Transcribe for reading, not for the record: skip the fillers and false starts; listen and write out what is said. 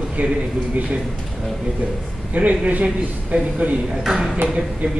Carrier aggregation better. Carrier aggregation is technically, I think it can be.